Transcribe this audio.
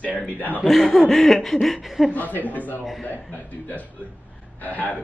Staring me down. Monte wants that all day. I do desperately. I have it.